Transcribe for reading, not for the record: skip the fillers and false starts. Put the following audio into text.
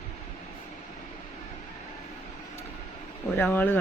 ഒരാൾ.